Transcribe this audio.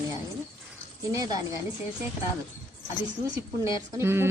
తినేదాన్ని కానీ చేసేకి రాదు. అది చూసి ఇప్పుడు నేర్చుకుని.